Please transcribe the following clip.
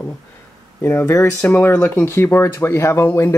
You know, very similar looking keyboard to what you have on Windows.